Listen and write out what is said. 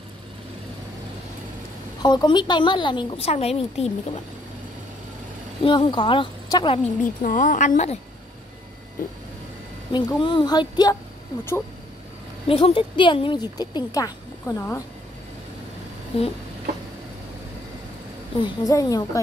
Hồi con mít bay mất là mình cũng sang đấy mình tìm đấy các bạn. Nhưng mà không có đâu, chắc là bìm bịp nó ăn mất rồi. Mình cũng hơi tiếc một chút. Mình không tiếc tiền nhưng mình chỉ tiếc tình cảm của nó. Ừ. Rất là nhiều cây.